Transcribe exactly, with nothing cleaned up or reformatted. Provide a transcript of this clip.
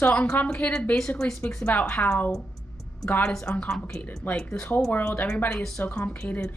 So Uncomplicated basically speaks about how God is uncomplicated. Like this whole world, everybody is so complicated.